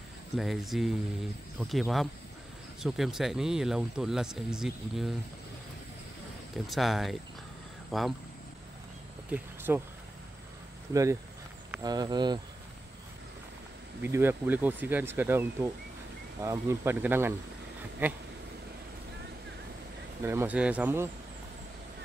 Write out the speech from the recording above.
Last exit. Okey, faham. So campsite ni ialah untuk last exit punya campsite. Faham? Okey, so itulah dia video yang aku boleh kongsikan sekadar untuk menyimpan kenangan. Dalam masa yang sama.